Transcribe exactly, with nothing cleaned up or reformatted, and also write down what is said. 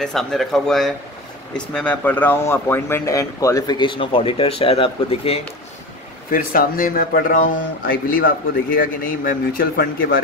सामने रखा हुआ है। इसमें मैं पढ़ रहा हूँ appointment and qualification of auditor, शायद आपको दिखे। फिर सामने मैं पढ़ रहा हूँ, I believe आपको दिखेगा कि नहीं, मैं म्यूचुअल फंड के बारे।